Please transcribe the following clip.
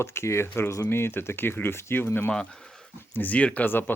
Розумієте, таких люфтів нема. Зірка запасна.